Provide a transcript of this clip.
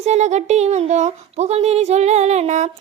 சிலை கட்டி வந்தோம் புகழ்ந்து நீ சொல்லலனா.